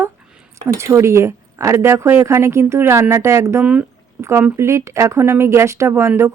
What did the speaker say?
ছড়িয়ে। আর দেখো এখানে কিন্তু রান্নাটা একদম কমপ্লিট। এখন আমি গ্যাসটা বন্ধ।